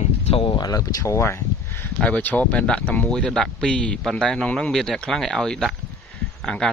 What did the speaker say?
ឈរឥឡូវប្រឈរហើយ ហើយបើឈរមិនដាក់តែមួយទេ ដាក់ពីរ ប៉ុន្តែក្នុងហ្នឹងមានអ្នកខ្លះគេឲ្យដាក់អង្គការ។